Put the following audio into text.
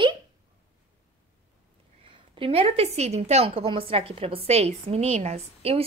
Primeiro tecido, então, que eu vou mostrar aqui pra vocês, meninas, eu